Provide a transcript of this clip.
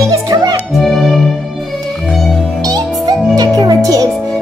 Is correct. It's the decoratives.